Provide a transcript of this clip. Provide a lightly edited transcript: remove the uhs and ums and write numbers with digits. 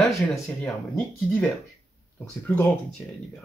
Là, j'ai la série harmonique qui diverge. Donc c'est plus grand qu'une série divergente.